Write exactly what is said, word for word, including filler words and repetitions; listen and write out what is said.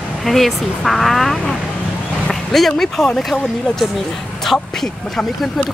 ทะเลสีฟ้า และยังไม่พอนะคะ วันนี้เราจะมี topic มาทำให้เพื่อนๆทุก